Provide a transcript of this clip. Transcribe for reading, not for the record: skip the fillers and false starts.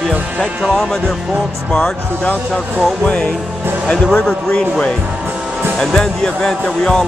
A 10-kilometer Volksmarch through downtown Fort Wayne and the River Greenway. And then the event that we all